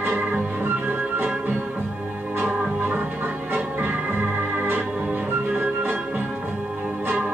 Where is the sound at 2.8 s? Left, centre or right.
Right.